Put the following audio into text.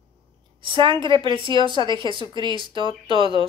Sangre preciosa de Jesucristo, todos.